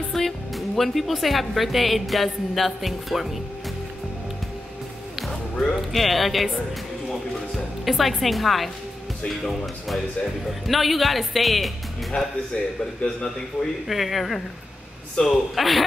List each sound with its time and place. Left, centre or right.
0.1 s speech: centre
5.3 s music: centre
5.8 s speech: centre
7.5 s speech: centre
9.8 s speech: centre
12.5 s a man's voice: left
13.8 s speech: centre
15.2 s a man's voice: left
15.5 s speech: centre